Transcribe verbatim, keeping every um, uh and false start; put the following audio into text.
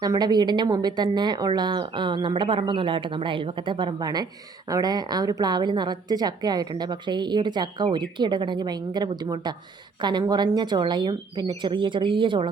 നമ്മുടെ വീടിന്റെ മുമ്പിൽ തന്നെ ഉള്ള, നമ്മുടെ പറമ്പൊന്നുമല്ല കേട്ടോ, നമ്മുടെ അയൽപക്കത്തെ പറമ്പാണ്. അവിടെ ആ ഒരു പ്ലാവിൽ നിറച്ച് ചക്കയായിട്ടുണ്ട്. പക്ഷേ ഈ ഒരു ചക്ക ഒരുക്കിയെടുക്കണമെങ്കിൽ ഭയങ്കര ബുദ്ധിമുട്ടാണ്. കനം കുറഞ്ഞ ചുളയും പിന്നെ ചെറിയ ചെറിയ ചുള.